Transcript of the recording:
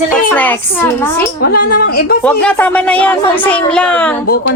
What's next? Wala namang iba. Wag na, tama na yan. Kung same lang. Buko.